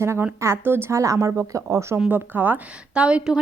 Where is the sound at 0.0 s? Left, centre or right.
Right.